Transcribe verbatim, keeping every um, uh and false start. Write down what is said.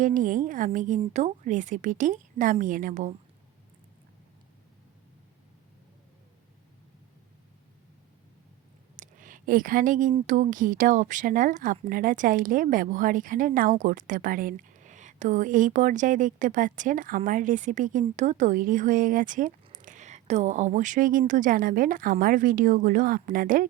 নিয়েই আমি কিন্তু রেসিপিটি নামিয়ে নেব। এখানে কিন্তু ঘিটা অপশনাল, আপনারা চাইলে ব্যবহার এখানে নাও করতে পারেন। তো এই পর্যায়ে দেখতে পাচ্ছেন আমার রেসিপি কিন্তু তৈরি হয়ে গেছে। তো অবশ্যই কিন্তু জানাবেন আমার ভিডিওগুলো আপনাদের।